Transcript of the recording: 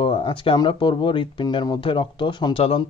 আজকে আমরা পড়ব হৃৎপিণ্ডের মধ্যে রক্ত সঞ্চালন।